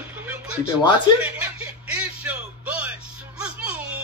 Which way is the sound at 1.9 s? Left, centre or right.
Centre.